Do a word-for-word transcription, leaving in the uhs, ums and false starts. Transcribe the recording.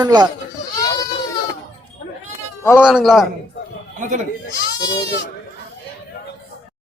அவ்வளோதானுங்களா? சொல்லுங்க. சரி, ஓகே.